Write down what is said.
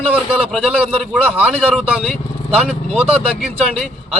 వర్గాల ప్రజలందరికీ కూడా హాని జరుగుతుంది. దాన్ని మోతాదు తగ్గించండి.